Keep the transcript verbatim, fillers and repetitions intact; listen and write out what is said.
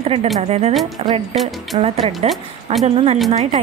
Thread ഉണ്ട്, അതായത് red ഉള്ള ത്രെഡ്, അതൊന്ന് നന്നായി.